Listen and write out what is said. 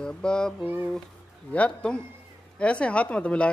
बाबू यार तुम ऐसे हाथ मत मिलाया।